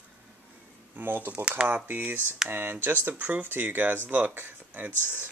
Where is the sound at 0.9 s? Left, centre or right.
Right.